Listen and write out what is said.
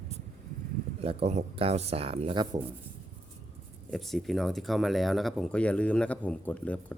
แล้วก็ 693 นะครับผม FC พี่น้องที่เข้ามาแล้วนะครับผมก็อย่าลืมนะครับผมกด love กด